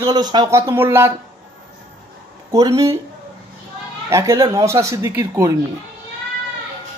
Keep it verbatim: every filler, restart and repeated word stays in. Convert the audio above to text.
হলো শওকত মোল্লার কর্মী, এক হলো নওশাদ সিদ্দিকীর কর্মী।